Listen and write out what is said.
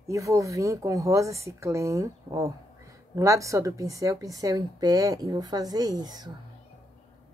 E vou vir com rosa ciclém, ó, no lado só do pincel, pincel em pé, e vou fazer isso.